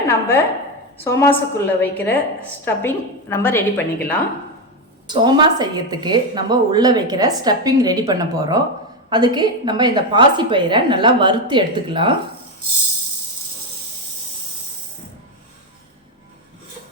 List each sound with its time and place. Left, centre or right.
0.1 s a woman's voice: centre
5.0 s a woman's voice: centre